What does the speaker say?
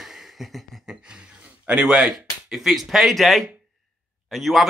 Anyway, if it's payday and you haven't